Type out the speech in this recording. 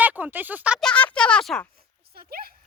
Sekund, to jest ostatnia akcja wasza. Ostatnia?